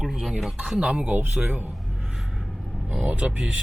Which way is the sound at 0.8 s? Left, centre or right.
Right.